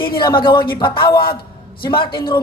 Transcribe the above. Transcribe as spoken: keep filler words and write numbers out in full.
Nila magawang ipatawag si Martin Romualdez.